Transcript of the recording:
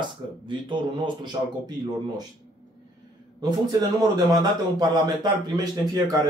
Viitorul nostru și al copiilor noștri. În funcție de numărul de mandate, un parlamentar primește în fiecare